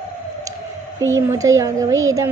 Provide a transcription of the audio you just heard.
ये मज़ा ही आ गया भाई एकदम।